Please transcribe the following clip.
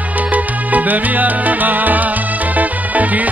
de mi alma.